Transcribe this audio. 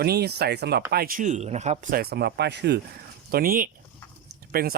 ตัวนี้ใส่สำหรับป้ายชื่อนะครับ ใส่สำหรับป้ายชื่อ ตัวนี้ เป็น